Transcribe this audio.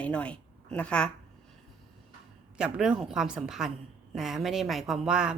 หน่อยๆนะคะ กับเรื่องของความสัมพันธ์นะไม่ได้หมายความว่า